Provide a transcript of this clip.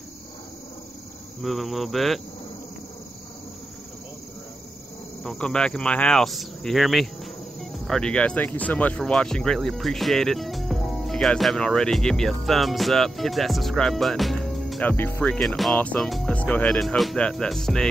Moving a little bit. Don't come back in my house. You hear me? All right, you guys, thank you so much for watching. Greatly appreciate it. If you guys haven't already, give me a thumbs up. Hit that subscribe button. That would be freaking awesome. Let's go ahead and hope that that snake